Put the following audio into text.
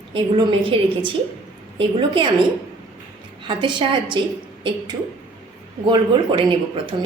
এগুলো মেখে রেখেছি। এগুলোকে আমি হাতের সাহায্যে একটু গোল গোল করে নেব প্রথমে।